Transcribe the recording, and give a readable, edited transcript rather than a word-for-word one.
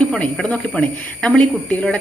പോണേ, ഇവിടെ നോക്കിപ്പോണേ. നമ്മൾ ഈ കുട്ടികളോടൊക്കെ.